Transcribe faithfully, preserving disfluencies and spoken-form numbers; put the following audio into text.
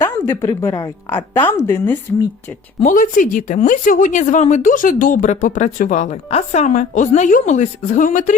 Там, де прибирають, а там, де не сміттять. Молодці, діти, ми сьогодні з вами дуже добре попрацювали. А саме, ознайомились з геометричними